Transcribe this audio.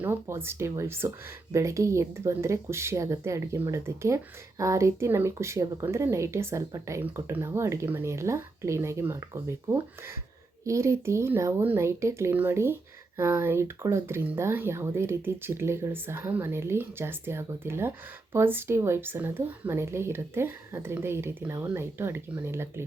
Positive vibes ಬೆಳಗ್ಗೆ ಎದ್ದು ಬಂದರೆ ಖುಷಿ ಆಗುತ್ತೆ ಅಡುಗೆ ಮಾಡೋದಕ್ಕೆ. ಆ ರೀತಿ ನಮಗೆ ಖುಷಿ ಆಗಬೇಕು ಅಂದರೆ ನೈಟೇ ಸ್ವಲ್ಪ ಟೈಮ್ ಕೊಟ್ಟು ನಾವು ಅಡುಗೆ ಮನೆಯೆಲ್ಲ ಕ್ಲೀನಾಗಿ ಮಾಡ್ಕೋಬೇಕು. ಈ ರೀತಿ ನಾವು ನೈಟೇ ಕ್ಲೀನ್ ಮಾಡಿ ಇಟ್ಕೊಳ್ಳೋದ್ರಿಂದ ಯಾವುದೇ ರೀತಿ ಜಿರಳೆಗಳು ಸಹ ಮನೆಯಲ್ಲಿ ಜಾಸ್ತಿ ಆಗೋದಿಲ್ಲ. ಪಾಸಿಟಿವ್ ವೈಬ್ಸ್ ಅನ್ನೋದು ಮನೆಯಲ್ಲೇ ಇರುತ್ತೆ. ಅದರಿಂದ ಈ ರೀತಿ ನಾವು ನೈಟು ಅಡುಗೆ ಮನೆಯೆಲ್ಲ ಕ್ಲೀನ್.